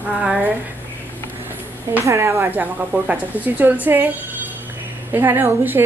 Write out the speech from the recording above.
আর এখানে আমার জামা কাপড় কাচাকুচি চলছে। এখানে অভিষেক।